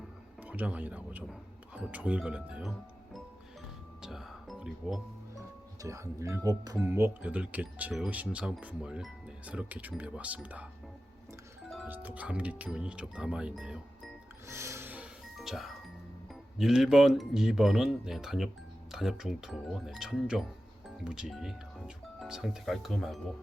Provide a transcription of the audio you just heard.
포장하느라고 좀 하루 종일 걸렸네요. 자, 그리고 이제 한 7품목 8개체의 심상품을 새롭게 준비해 봤습니다. 아직도 감기 기운이 좀 남아있네요. 자, 1번, 2번은 단엽중투, 천종 무지 아주 상태 깔끔하고.